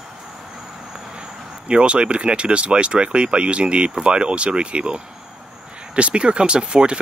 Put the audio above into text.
You're also able to connect to this device directly by using the provided auxiliary cable. The speaker comes in four different